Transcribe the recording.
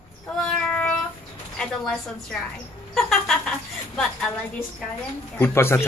Hello. I don't like sunshine, but I like this garden. พูดภาษา